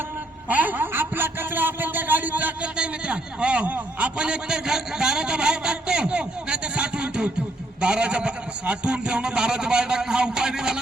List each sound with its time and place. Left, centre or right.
0.4 s a man's voice: right; by 10.8 s centre